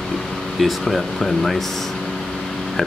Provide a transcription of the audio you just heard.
It's quite a nice.